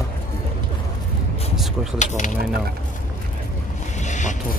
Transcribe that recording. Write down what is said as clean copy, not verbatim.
Дискои худаш балонои нав. Мотор.